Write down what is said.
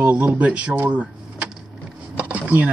A little bit shorter. You know.